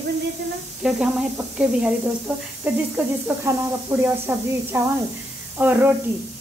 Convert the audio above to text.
क्योंकि हम हैं पक्के बिहारी दोस्तों। तो जिसको जिसको खाना होगा पूड़ी और सब्जी, चावल और रोटी।